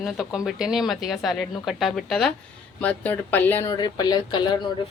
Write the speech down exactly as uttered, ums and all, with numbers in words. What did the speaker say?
ತಕೊಂಡ್ಬಿಟ್ಟಿನಿ. ಮತ್ತು ಈಗ ಸ್ಯಾಲೆಡ್ನು ಕಟ್ಟಾಗ್ಬಿಟ್ಟದ. ಮತ್ತು ನೋಡ್ರಿ, ಪಲ್ಯ ನೋಡ್ರಿ, ಪಲ್ಯದ ಕಲರ್ ನೋಡ್ರಿ.